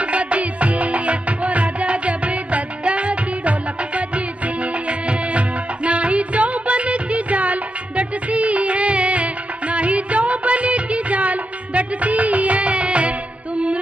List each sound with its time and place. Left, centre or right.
0.0 s music: right